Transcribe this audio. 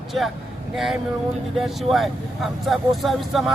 न्याय मिळवून दिल्याशिवाय आमचा गोसावी समाज.